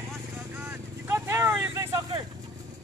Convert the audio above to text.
You cut hair or you play soccer?